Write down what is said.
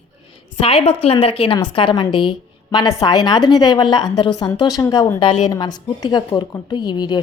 సాయి భక్తులందరికీ నమస్కారం అండి. మన సాయినాథుని దయ వల్ల అందరూ సంతోషంగా ఉండాలి అని మనస్ఫూర్తిగా కోరుకుంటూ ఈ వీడియో.